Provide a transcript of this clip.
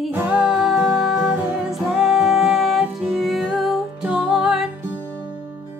The others left you torn.